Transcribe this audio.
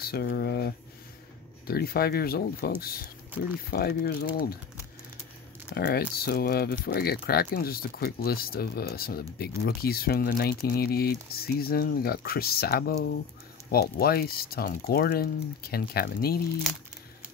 Are 35 years old, folks. 35 years old. Alright, so before I get cracking, just a quick list of some of the big rookies from the 1988 season. We got Chris Sabo, Walt Weiss, Tom Gordon, Ken Caminiti,